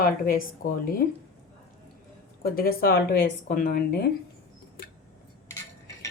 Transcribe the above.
Salt వేసుకోవాలి. కొద్దిగా salt వేసుకుందామండి.